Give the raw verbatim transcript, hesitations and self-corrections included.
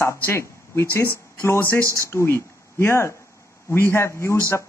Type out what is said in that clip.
Subject which is closest to it. Here we have used a